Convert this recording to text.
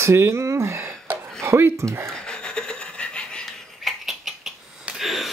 Häuten.